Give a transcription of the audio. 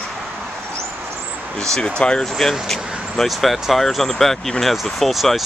You see the tires again? Nice fat tires on the back. Even has the full-size